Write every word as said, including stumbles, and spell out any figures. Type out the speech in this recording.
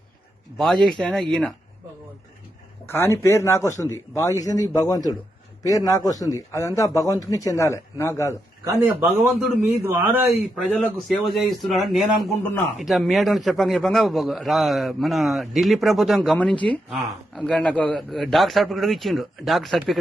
బాగా చేసిన ఆయన ఈయన, కానీ పేరు నాకు వస్తుంది. బాగా చేసింది భగవంతుడు, పేరు నాకు వస్తుంది. అదంతా భగవంతుడిని చెందాలి, నాకు కాదు. కానీ భగవంతుడు మీ ద్వారా ఈ ప్రజలకు సేవ చేయిస్తున్నాడని నేను అనుకుంటున్నా. ఇట్లా మేడం చెప్పంగా చెప్పంగా రా- మన ఢిల్లీ ప్రభుత్వం గమనించి ఆ. ఇంకా నాకు డాక్టర్ సర్టిఫికేట్ ఇచ్చిండు. Doctor certificate.